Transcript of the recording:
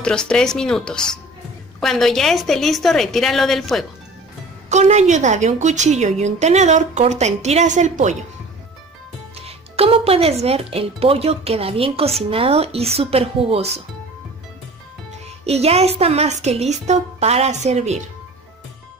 Otros 3 minutos. Cuando ya esté listo, retíralo del fuego. Con ayuda de un cuchillo y un tenedor, corta en tiras el pollo. Como puedes ver, el pollo queda bien cocinado y súper jugoso. Y ya está más que listo para servir.